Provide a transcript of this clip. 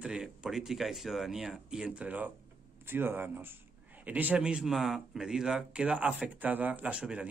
Entre política y ciudadanía y entre los ciudadanos, en esa misma medida queda afectada la soberanía.